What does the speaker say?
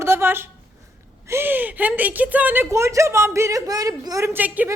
Burada var. Hem de iki tane kocaman, biri böyle örümcek gibi.